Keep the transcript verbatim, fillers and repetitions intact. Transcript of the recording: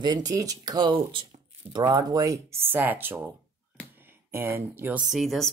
Vintage Coach Broadway Satchel. And you'll see this.